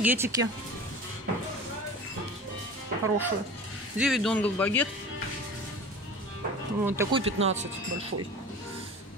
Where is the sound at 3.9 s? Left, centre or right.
Centre.